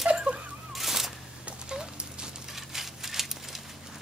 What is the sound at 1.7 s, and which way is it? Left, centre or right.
Horse, right.